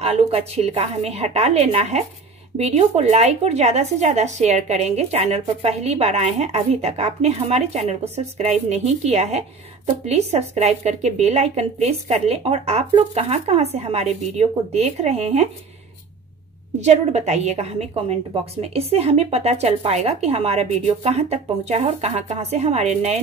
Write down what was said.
आलू का छिलका हमें हटा लेना है। वीडियो को लाइक और ज़्यादा से ज़्यादा शेयर करेंगे। चैनल पर पहली बार आए हैं, अभी तक आपने हमारे चैनल को सब्सक्राइब नहीं किया है तो प्लीज़ सब्सक्राइब करके bell icon press कर लें। और आप लोग कहाँ कहाँ से हमारे वीडियो को देख रहे हैं ज़रूर बताइएगा हमें कमेंट बॉक्स में। इससे हमें पता चल पाएगा कि हमारा वीडियो कहाँ तक पहुँचा है और कहाँ कहाँ से हमारे नए